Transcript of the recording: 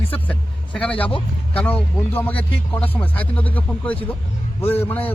Reception, সেখানে যাব। কেন বন্ধু আমাকে ঠিক কটার সময় 3:30 দিকে ফোন করেছিল, বলে মানে।